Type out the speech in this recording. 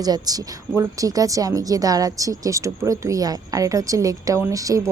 যাচ্ছি। বললো ঠিক আছে, আমি গিয়ে দাঁড়াচ্ছি কেষ্টপুরে, তুই আয়। আর এটা হচ্ছে লেক টাউনের সেই।